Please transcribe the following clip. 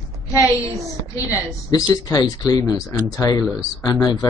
Kay's Cleaners. This is Kay's Cleaners and Tailors, and they're very